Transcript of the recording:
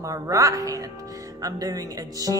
My right hand, I'm doing a G.